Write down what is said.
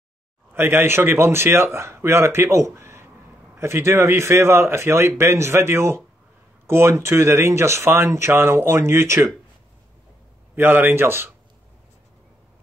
Hi guys, Shuggie Burns here. We are the people. If you do me a wee favour, if you like Ben's video, go on to the Rangers fan channel on YouTube. We are the Rangers.